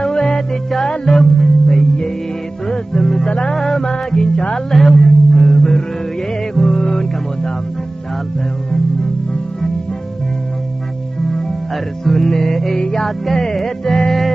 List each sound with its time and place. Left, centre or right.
0.0 s music: centre
3.9 s music: centre
4.6 s music: centre
11.2 s music: centre